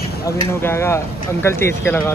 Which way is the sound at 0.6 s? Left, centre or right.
Centre.